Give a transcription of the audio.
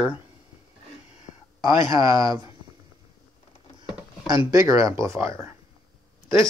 I have a bigger amplifier. This